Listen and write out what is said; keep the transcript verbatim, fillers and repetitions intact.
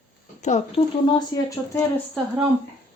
Так, тут у нас є чотириста грам.